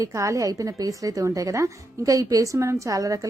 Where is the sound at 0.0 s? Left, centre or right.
Right.